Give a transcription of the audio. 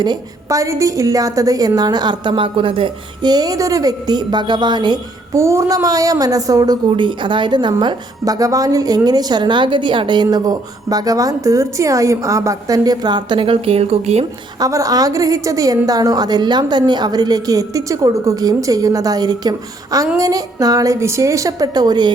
പരിധി ഇല്ലാത്തത് എന്നാണ് അർത്ഥമാക്കുന്നത്. ഏതൊരു വ്യക്തി ഭഗവാനെ പൂർണ്ണമായ മനസ്സോടുകൂടി, അതായത് നമ്മൾ ഭഗവാനിൽ എങ്ങനെ ശരണാഗതി അടയുന്നുവോ, ഭഗവാൻ തീർച്ചയായും ആ ഭക്തന്റെ പ്രാർത്ഥനകൾ കേൾക്കുകയും അവർ ആഗ്രഹിച്ചത് എന്താണോ അതെല്ലാം തന്നെ അവരിലേക്ക് എത്തിച്ചു കൊടുക്കുകയും ചെയ്യുന്നതായിരിക്കും. അങ്ങനെ നാളെ വിശേഷപ്പെട്ട ഒരു